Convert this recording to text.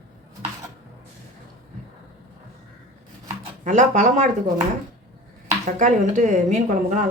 நல்லா பழமாக எடுத்துக்கோங்க. தக்காளி வந்துட்டு மீன் குழம்புக்குலாம்.